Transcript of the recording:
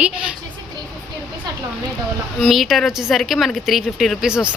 వచ్చేసి ₹350 అట్లా ఉన్నాయి డోలా. మీటర్ వచ్చేసరికి మనకి ₹350 వస్తుంది.